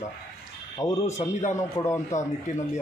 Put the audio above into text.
ಅವರು ಸಂವಿಧಾನ ಕೊಡುವಂಥ ನಿಟ್ಟಿನಲ್ಲಿ.